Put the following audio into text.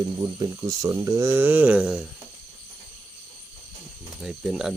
เป็นบุญเป็นกุศลเด้อ ให้เป็นอ